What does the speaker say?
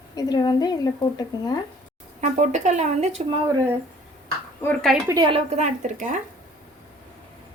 இதில் போட்டுக்குங்க. நான் பொட்டுக்கடலை வந்து சும்மா ஒரு கைப்பிடி அளவுக்கு தான் எடுத்திருக்கேன்.